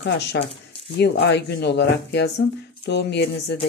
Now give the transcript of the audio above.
Aşar. Yıl, ay, gün olarak yazın. Doğum yerinizi de.